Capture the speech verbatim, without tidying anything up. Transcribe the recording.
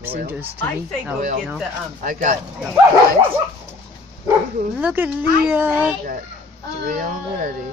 Into his tummy. I say go get Oh, no. the um. I got rice. Look at Leah. I got three already.